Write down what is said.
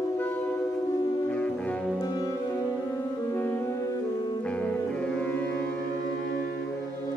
(no speech)